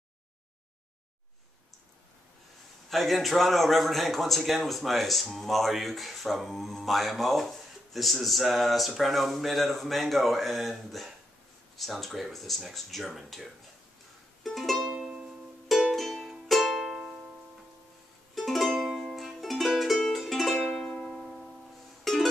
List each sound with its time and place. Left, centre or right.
2.9 s a man's voice: centre
14.4 s music: centre
14.9 s music: centre
15.9 s music: centre
18.3 s music: centre
20.6 s music: centre
21.1 s music: centre